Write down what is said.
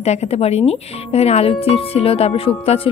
দেখাতে পারিনি। এখানে আলুর চিপস ছিল, তারপর শুক্তা ছিল।